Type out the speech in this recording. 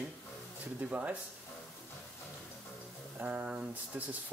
To the device, and this is